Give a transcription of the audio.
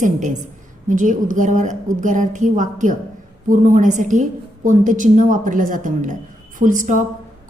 Sentence? म्हणजे उद्गारार्थी वाक्य पूर्ण होण्यासाठी कोणतं चिन्ह वापरलं जातं म्हटलं. Full stop.